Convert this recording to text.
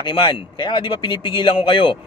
Man. Kaya nga di ba pinipigilan ko kayo.